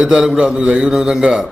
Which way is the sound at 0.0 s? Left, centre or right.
Centre.